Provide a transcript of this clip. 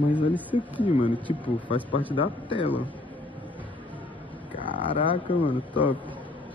Mas olha isso aqui, mano. Tipo, faz parte da tela. Caraca, mano, top.